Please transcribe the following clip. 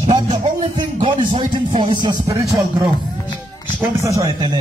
But the only thing God is waiting for is your spiritual growth. Xikombiso xo hetelela.